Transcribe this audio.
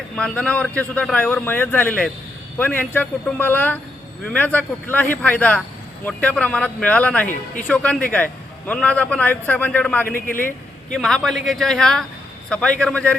मानधनावरचे सुद्धा ड्रायव्हर मयत झालेले आहेत, पण यांच्या कुटुंबाला विम्याचा कुठलाही फायदा मोठ्या प्रमाणात मिळाला नाही. ही शोकांतिका आहे. म्हणून आज आपण आयुक्त साहेबांच्याकडे मागणी केली की महापालिकेच्या ह्या सफाई कर्मचारी.